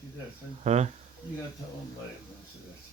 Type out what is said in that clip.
Gidersin Ha? yine ta onların sürersin.